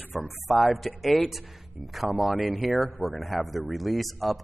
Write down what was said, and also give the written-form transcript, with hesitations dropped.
From 5 to 8. You can come on in here. We're going to have the release up.